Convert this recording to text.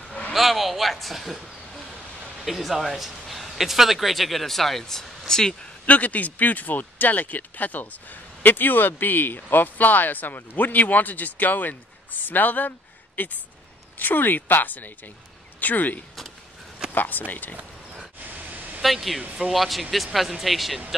Now I'm all wet. It is all right. It's for the greater good of science. See, look at these beautiful, delicate petals. If you were a bee or a fly or someone, wouldn't you want to just go and smell them? It's truly fascinating. Truly fascinating. Thank you for watching this presentation.